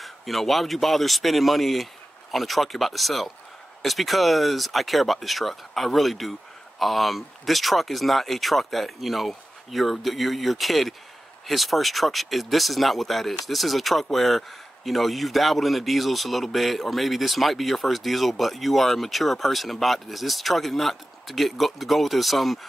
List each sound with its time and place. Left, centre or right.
0.0 s speech: centre